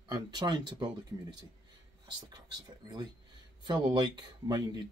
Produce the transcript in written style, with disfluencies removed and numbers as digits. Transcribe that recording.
And trying to build a community. That's the crux of it, really. Fellow like-minded